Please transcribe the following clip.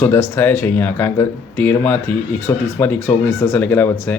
110 થાય છે અહીંયા, કારણ કે 13માંથી 130માંથી 119 થશે એટલે કેટલા વધશે?